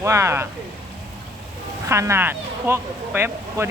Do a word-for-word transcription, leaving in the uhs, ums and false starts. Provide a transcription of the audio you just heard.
ว่า ขนาดพวกเป๊ปกัว